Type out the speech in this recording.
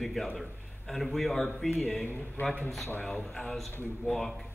Together. And we are being reconciled as we walk.